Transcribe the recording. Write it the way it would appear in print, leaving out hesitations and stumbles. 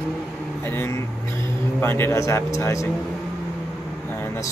I didn't find it as appetizing, and that's